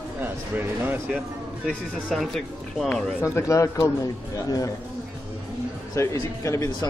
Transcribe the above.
That's really nice, yeah. This is a Santa Clara. Santa Clara Codename. Yeah. Okay. So is it going to be the